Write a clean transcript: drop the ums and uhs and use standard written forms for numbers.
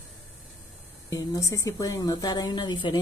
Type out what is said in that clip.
No sé si pueden notar, hay una diferencia.